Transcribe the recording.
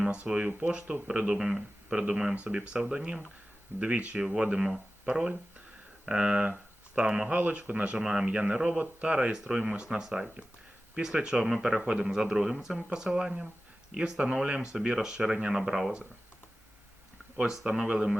Свою пошту, придумаємо собі псевдонім, двічі вводимо пароль, ставимо галочку, нажимаємо "Я не робот" та реєструємось на сайті. Після чого ми переходимо за другим цим посиланням і встановлюємо собі розширення на браузер. Ось встановили ми.